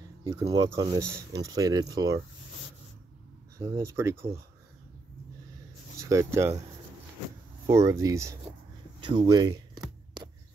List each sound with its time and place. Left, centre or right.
0.2 s speech: centre
3.5 s speech: centre
5.9 s speech: centre
7.6 s speech: centre